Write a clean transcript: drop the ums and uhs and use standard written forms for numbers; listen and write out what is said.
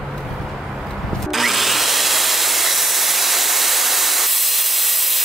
(no speech)